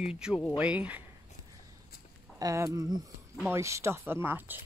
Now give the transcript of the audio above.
Enjoy my stuff and that.